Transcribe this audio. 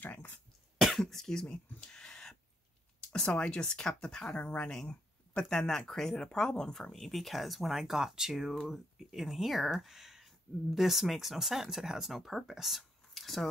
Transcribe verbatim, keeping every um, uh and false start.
Strength. Excuse me. So I just kept the pattern running. But then that created a problem for me because when I got to in here, this makes no sense. It has no purpose. So